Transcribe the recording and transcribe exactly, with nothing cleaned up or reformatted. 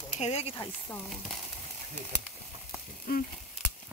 계획이 다 있어. 응.